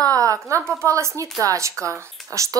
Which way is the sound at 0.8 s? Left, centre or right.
Right.